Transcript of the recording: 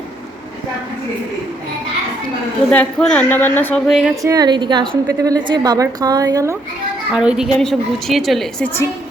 তো দেখো রান্না বান্না সব হয়ে গেছে, আর এইদিকে আসন পেতে ফেলেছে, বাবার খাওয়া হয়ে গেল, আর ওইদিকে আমি সব গুছিয়ে চলে এসেছি।